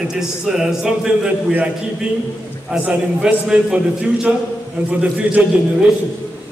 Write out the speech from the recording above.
It is something that we are keeping as an investment for the future and for the future generation.